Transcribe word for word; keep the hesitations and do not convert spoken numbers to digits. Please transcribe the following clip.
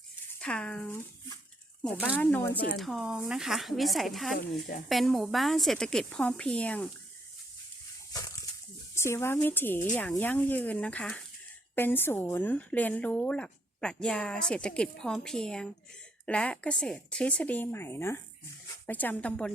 ทาง หมู่บ้านโนนสีทองนะคะ วิสัยทัศน์เป็นหมู่บ้านเศรษฐกิจพอเพียง ชีววิถีอย่างยั่งยืนนะคะ เป็นศูนย์เรียนรู้หลักปรัชญาเศรษฐกิจพอเพียง และเกษตรทฤษฎีใหม่นะ ประจำตำบล